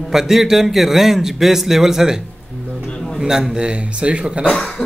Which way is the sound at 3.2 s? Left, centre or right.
Centre.